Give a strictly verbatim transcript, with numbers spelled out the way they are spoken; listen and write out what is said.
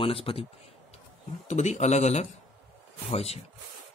વનસ્પતિ, તો બધી અલગ અલગ હોય છે.